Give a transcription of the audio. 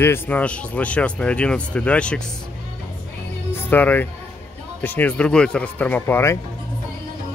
Здесь наш злосчастный 11-й датчик с старой, точнее с другой термопарой.